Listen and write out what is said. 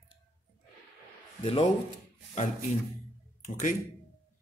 Del out al in, ¿ok?